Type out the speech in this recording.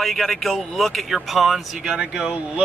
You gotta go look at your ponds, you gotta go look.